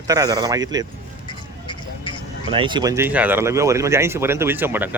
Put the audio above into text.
70,000ला मागितलेत, पण 80-85 हजाराला व्यवहार होईल, म्हणजे 80पर्यंत होईल 100%.